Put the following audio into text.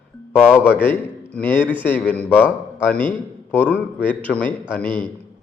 பாவகை நேரிசை வெண்பா அணி பொருள் வேற்றுமை அணி.